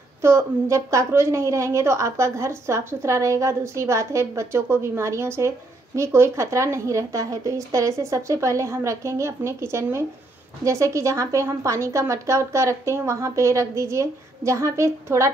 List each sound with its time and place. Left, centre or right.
0.2 s a woman's voice: right